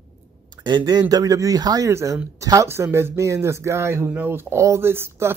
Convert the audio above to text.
And then WWE hires him, touts him as being this guy who knows all this stuff.